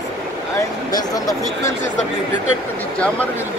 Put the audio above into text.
And based on the frequencies that we detect, the jammer will be